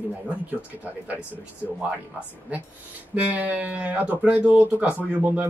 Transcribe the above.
ぎないように気をつけてあげたりする必要もありますよね。で、あとプライドとかそういう問題。